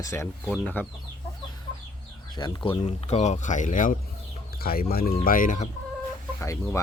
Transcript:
แสนกลนะครับ แสนกลก็ไข่แล้ว ไข่มาหนึ่งใบนะครับ ไข่เมื่อวาน